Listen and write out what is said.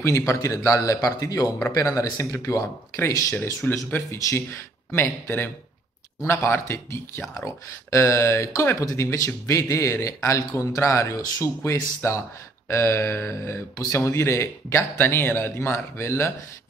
Quindi partire dalle parti di ombra per andare sempre più a crescere sulle superfici, mettere una parte di chiaro. Come potete invece vedere al contrario su questa, possiamo dire, gatta nera di Marvel,